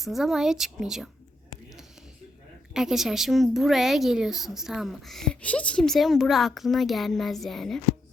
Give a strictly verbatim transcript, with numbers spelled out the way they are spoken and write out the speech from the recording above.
Ama aya çıkmayacağım. Arkadaşlar, şimdi buraya geliyorsunuz, tamam mı? Hiç kimsenin bura aklına gelmez yani.